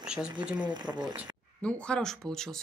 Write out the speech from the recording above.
Сейчас будем его пробовать. Ну, хороший получился.